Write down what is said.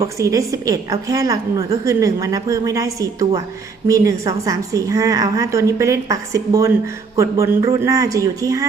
บวก4ได้ 11 เอาแค่หลักหน่วยก็คือ 1 มานับเพิ่มไม่ได้ 4 ตัว มี 1 2 3 4 5 เอา 5 ตัวนี้ไปเล่นปัก 10 บน กดบนรูดหน้าจะอยู่ที่